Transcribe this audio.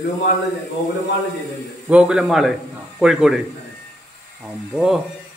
ഗോകുലം മാളിൽ ചെയ്തിട്ടുണ്ട്. ഗോകുലം മാള് കോഴിക്കോട്. അമ്പോ.